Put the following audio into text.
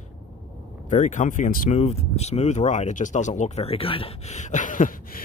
Very comfy and smooth ride. It just doesn't look very good.